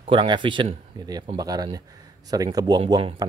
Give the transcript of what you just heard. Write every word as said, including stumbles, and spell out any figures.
Kurang efisien gitu ya pembakarannya. Sering kebuang-buang.